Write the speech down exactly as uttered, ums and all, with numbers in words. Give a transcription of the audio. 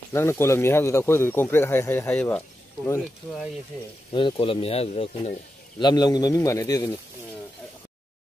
ꯅꯪꯅ ꯀꯣꯂꯝꯃꯤ ꯍꯥꯏꯕꯗꯨꯗ ꯑꯩꯈꯣꯏꯗꯨꯗꯤ ꯀꯣꯝꯄ꯭ꯔꯦꯛ ꯍꯥꯏ ꯍꯥꯏ ꯍꯥꯏꯌꯦꯕ꯫ ꯅꯣꯏꯅ ꯅꯣꯏꯅ ꯀꯣꯂꯝꯃꯤ ꯍꯥꯏꯕꯗꯨꯗ ꯑꯩꯈꯣꯏꯅ ꯂꯝ ꯂꯝꯒꯤ ꯃꯃꯤꯡ ꯃꯥꯟꯅꯗꯦ ꯑꯗꯨꯅꯤ꯫